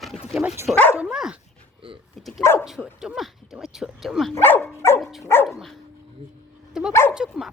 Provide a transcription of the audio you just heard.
এটা কি আমার ছোট্ট মা? এটা কি আমার ছোট্ট মা? এটা আমার ছোট্ট মা, আমার ছোট্ট মা, তোমার পুচুক মা।